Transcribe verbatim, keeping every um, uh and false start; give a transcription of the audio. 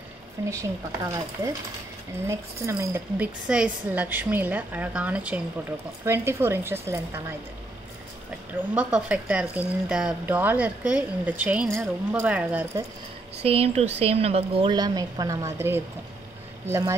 Finishing பக்காவாக இருக்குது. Next நம்ம இந்த பிக் சைஸ் லக்ஷ்மியில் அழகான செயின் போட்டிருக்கோம். Twenty four inches length ஆனால் இது. பட் ரொம்ப பர்ஃபெக்டாக இருக்குது. இந்த டாலருக்கு இந்த செயின் ரொம்பவே அழகாக இருக்குது. Same to same நம்ம கோல்டாக மேக் பண்ண மாதிரி இருக்கும். இல்லை.